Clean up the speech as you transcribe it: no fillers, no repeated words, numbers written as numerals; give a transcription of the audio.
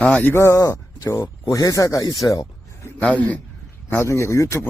아, 이거, 그 회사가 있어요. 나중에 그 유튜브.